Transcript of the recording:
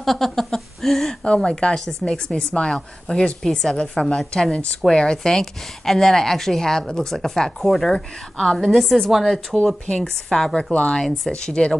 Oh my gosh, this makes me smile. Oh, here's a piece of it from a 10-inch square, I think. And then I actually have, it looks like a fat quarter. And this is one of Twila Pink's fabric lines that she did a